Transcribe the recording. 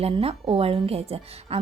मुलांना ओवाळून घ्यायचं.